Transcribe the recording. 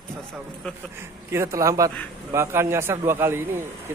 Kita terlambat, bahkan nyasar 2 kali ini.